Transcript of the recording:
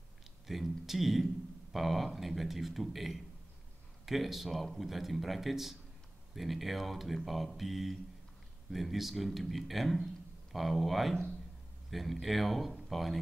Then t power negative 2a. Okay, so I'll put that in brackets, then L to the power b, then this is going to be m power y, then L power